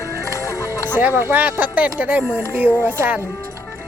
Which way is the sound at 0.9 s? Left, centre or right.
Right.